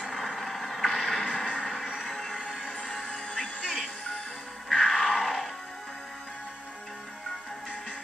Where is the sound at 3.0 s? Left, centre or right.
Left.